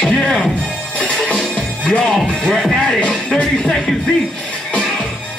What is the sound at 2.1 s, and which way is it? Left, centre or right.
Music, centre.